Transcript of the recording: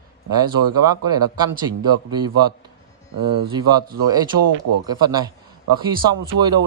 Đấy, rồi các bác có thể là căn chỉnh được reverb rồi echo của cái phần này. Và khi xong xuôi đâu.